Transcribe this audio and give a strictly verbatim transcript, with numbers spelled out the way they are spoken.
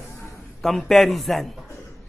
Comparison.